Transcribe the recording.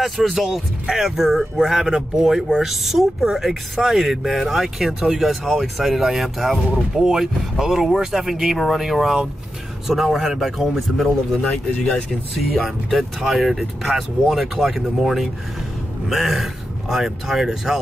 Best results ever. We're having a boy. We're super excited, man. I can't tell you guys how excited I am to have a little boy, a little worst effing gamer running around. So now we're heading back home. It's the middle of the night, as you guys can see. I'm dead tired. It's past 1 o'clock in the morning. Man, I am tired as hell.